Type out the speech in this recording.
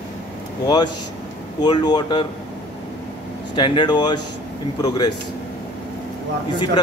Wash, cold water, standard wash in progress. इसी प्रकार।